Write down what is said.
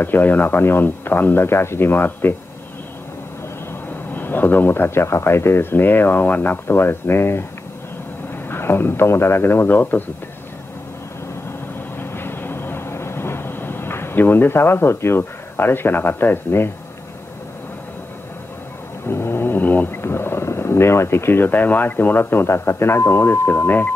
は夜中に本当あんだけ走り回って、子供たちは抱えてですね、ワンワン泣くとはですね、本当もただけでもゾッとするです。自分で探そうっていうあれしかなかったですね。もう電話して救助隊回してもらっても助かってないと思うんですけどね。